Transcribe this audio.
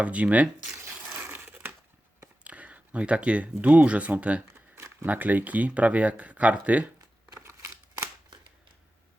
Sprawdzimy. No i takie duże są te naklejki, prawie jak karty.